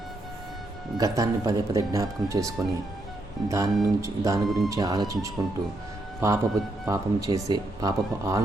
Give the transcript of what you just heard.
గతాన్ని పదే పదే జ్ఞాపకం చేసుకొని దాని గురించి ఆలోచించుకుంటూ పాపం చేసే పాపపు.